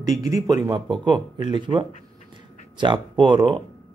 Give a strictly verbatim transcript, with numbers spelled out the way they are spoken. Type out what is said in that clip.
Degree ପରିମାପକ। ଏଠି ଲେଖିବା ଚାପର।